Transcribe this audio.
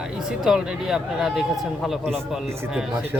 ইসিতে already আপনারা দেখেছেন ভালো ফলাফল। ইসিতে।